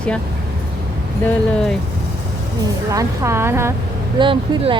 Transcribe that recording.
เชีย เดินเลย นี่ร้านค้านะคะ เริ่มขึ้นแล้ว